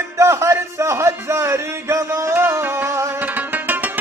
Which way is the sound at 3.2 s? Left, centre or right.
Right.